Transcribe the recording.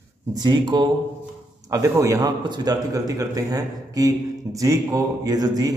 जी को, अब देखो यहाँ कुछ विद्यार्थी गलती करते हैं कि जी को, ये जो जी।